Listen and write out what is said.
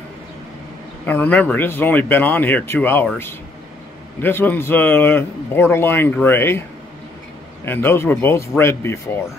Now remember, this has only been on here 2 hours. This one's borderline gray, and those were both red before.